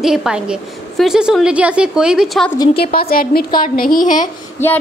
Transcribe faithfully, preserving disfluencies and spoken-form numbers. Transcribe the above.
दे पाएंगे। फिर से सुन लीजिए, ऐसे कोई भी छात्र जिनके पास एडमिट कार्ड नहीं है या।